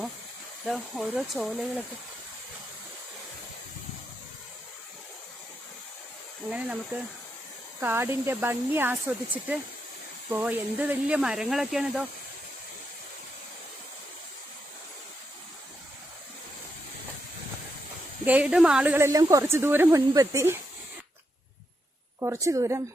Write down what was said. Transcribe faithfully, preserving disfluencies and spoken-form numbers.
ഇതാ ഓരോ ചോലകളൊക്കെ. അങ്ങനെ നമുക്ക് കാടിന്റെ ഭംഗി ആസ്വദിച്ചിട്ട് പോ. എന്ത് വലിയ മരങ്ങളൊക്കെയാണിതോ. ഗൈഡും ആളുകളെല്ലാം കുറച്ചു ദൂരം മുൻപെത്തി. കുറച്ചു ദൂരം.